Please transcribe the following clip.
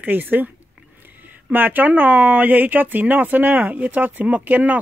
Qis xwb. Mas tsob no yog ib tsob txiv noj xwb na, ib tsob txiv moj kiab noj.